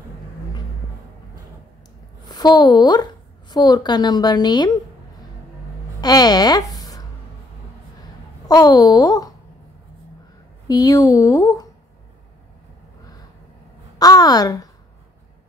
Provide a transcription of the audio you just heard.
4, 4 का number name F O U R.